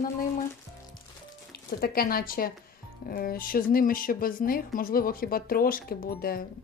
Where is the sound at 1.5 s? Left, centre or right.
Left.